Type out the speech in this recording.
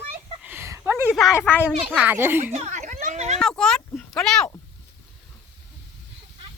มันดีสายไฟมันจะขาดเลย เอากดก็แล้ว